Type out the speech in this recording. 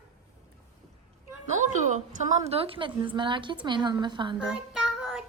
Ne oldu? Tamam, dökmediniz, merak etmeyin hanımefendi.